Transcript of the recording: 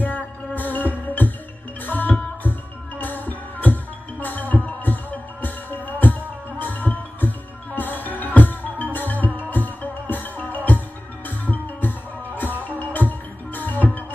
ย